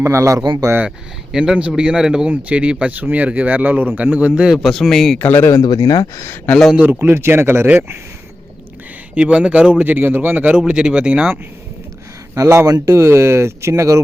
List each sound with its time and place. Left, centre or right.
0.0 s speech: right
0.9 s speech: centre; by 4.4 s right
4.4 s speech: centre
5.2 s speech: left
5.8 s speech: left
7.0 s a man's voice: right
9.1 s speech: right
10.6 s speech: centre
12.3 s speech: right
12.6 s speech: right